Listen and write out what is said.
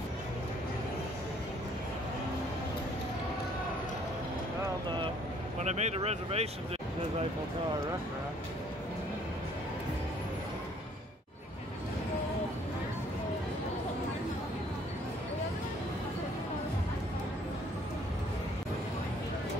Well, when I made the reservations, it says Eiffel Tower restaurant.